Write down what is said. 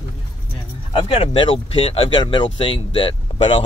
Yeah. I've got a metal pin. I've got a metal thing that, but I don't.